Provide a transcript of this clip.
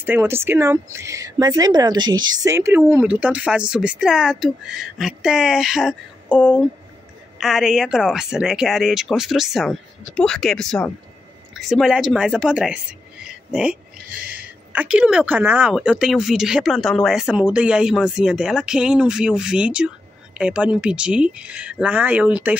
Tem outras que não. Mas lembrando, gente, sempre úmido, tanto faz o substrato, a terra ou a areia grossa, né? Que é a areia de construção. Por quê, pessoal? Se molhar demais, apodrece, né? Aqui no meu canal, eu tenho um vídeo replantando essa muda e a irmãzinha dela. Quem não viu o vídeo, pode me pedir. Lá eu